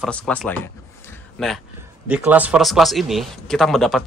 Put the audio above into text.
First class lah ya. Nah, di kelas first class ini kita mendapat